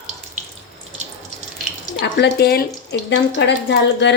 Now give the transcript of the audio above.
आपलं तेल एकदम कडक झालं, गरम.